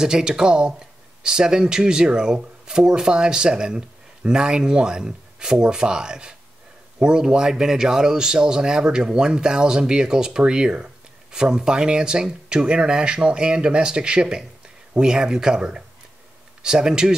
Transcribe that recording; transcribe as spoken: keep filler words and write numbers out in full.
Hesitate to call seven two zero, four five seven, nine one four five. Worldwide Vintage Autos sells an average of one thousand vehicles per year. From financing to international and domestic shipping, we have you covered. seven two